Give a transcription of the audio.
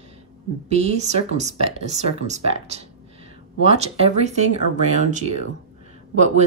Be circumspect. Watch everything around you. What